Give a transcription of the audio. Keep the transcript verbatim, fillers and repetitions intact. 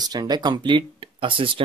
है, complete assistant.